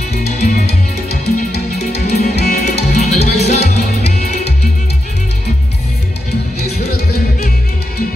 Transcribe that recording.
Ándale, paisano. Disfruten.